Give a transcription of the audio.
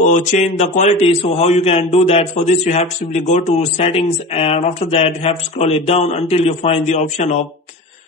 change the quality, so how you can do that? For this you have to simply go to settings, and after that you have to scroll it down until you find the option of